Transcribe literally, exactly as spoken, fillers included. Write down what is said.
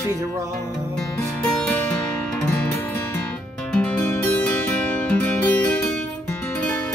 Peter Ross.